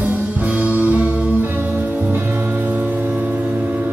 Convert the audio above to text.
(no speech)